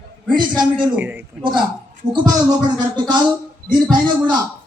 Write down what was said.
VDC కమిటీలు ఒక ఉక్కుపాదం మోపడం కరెక్ట్ కాదు. దీనిపైన కూడా.